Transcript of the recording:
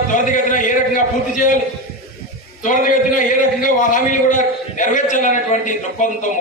త్వరితగతిన ఏ రకంగా పూర్తి చేయాలి, త్వరితగతిన ఏ రకంగా హామీలు కూడా నెరవేర్చాలనేటువంటి దృక్పథంతో.